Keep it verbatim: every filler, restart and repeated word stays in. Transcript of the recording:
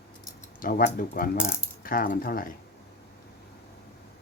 เราวัดดูก่อนว่าค่ามันเท่าไหร่